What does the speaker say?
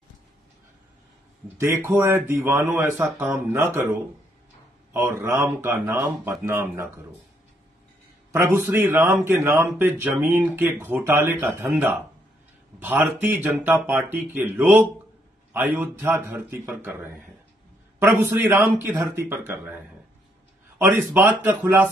देखो है दीवानों, ऐसा काम ना करो और राम का नाम बदनाम ना करो। प्रभु श्री राम के नाम पे जमीन के घोटाले का धंधा भारतीय जनता पार्टी के लोग अयोध्या धरती पर कर रहे हैं, प्रभु श्री राम की धरती पर कर रहे हैं। और इस बात का खुलासा।